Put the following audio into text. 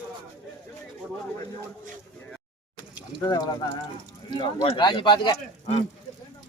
ராஜி பாத்துக்க.